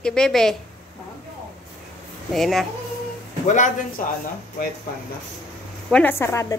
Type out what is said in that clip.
Kay Bebe. Ayan na. Wala dun sa ano, White Panda. Wala, sarado.